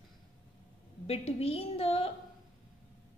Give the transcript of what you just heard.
Between the